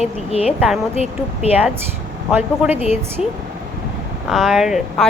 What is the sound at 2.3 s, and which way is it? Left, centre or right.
Speech, centre.